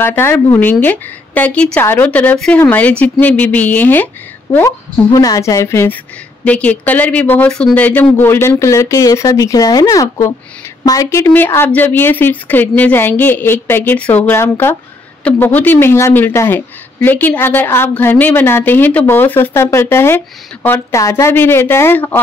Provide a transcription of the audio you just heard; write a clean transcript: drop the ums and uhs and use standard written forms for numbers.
लगातार भूनेंगे ताकि चारों तरफ से हमारे जितने भी बिये हैं वो भुना जाए। फ्रेंड्स देखिए कलर भी बहुत सुंदर, एकदम गोल्डन कलर के जैसा दिख रहा है ना आपको। मार्केट में आप जब ये सीड्स खरीदने जाएंगे एक पैकेट 100 ग्राम का तो बहुत ही महंगा मिलता है, लेकिन अगर आप घर में बनाते हैं तो बहुत सस्ता पड़ता है और ताज़ा भी रहता है।